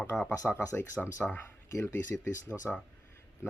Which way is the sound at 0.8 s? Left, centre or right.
Left.